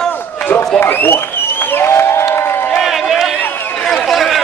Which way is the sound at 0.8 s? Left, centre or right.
Left.